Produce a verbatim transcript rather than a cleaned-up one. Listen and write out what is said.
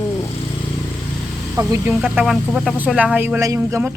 Pagod yung katawan ko ba, tapos wala, wala yung gamot.